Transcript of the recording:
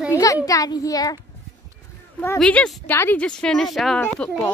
We got Daddy here. Daddy just finished football.